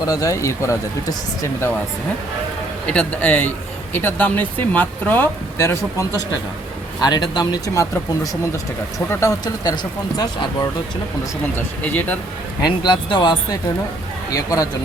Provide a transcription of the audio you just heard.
করা যায়, ইয়ে করা যায়, দুইটা সিস্টেম দেওয়া আছে। হ্যাঁ, এটার দাম নিচ্ছি মাত্র 1350 টাকা, আর এটার দাম নিচ্ছি মাত্র 1550 টাকা। ছোটোটা হচ্ছিল 1350 আর বড়টা হচ্ছিল 1550। এই যে এটার হ্যান্ড গ্লাভস দেওয়া আছে, এটা হলো ইয়ে করার জন্য।